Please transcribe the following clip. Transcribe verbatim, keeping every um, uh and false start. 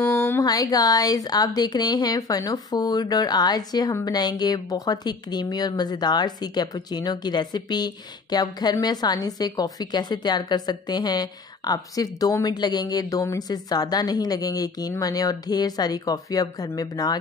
Hi guys, आप देख रहे हैं fun of food और आज हम बनाएंगे बहुत ही क्रीमी और मज़ेदार सी कैपुचिनो की रेसिपी कि आप घर में आसानी से कॉफ़ी कैसे तैयार कर सकते हैं। आप सिर्फ दो मिनट लगेंगे, दो मिनट से ज़्यादा नहीं लगेंगे, यकीन माने, और ढेर सारी कॉफ़ी आप घर में बना।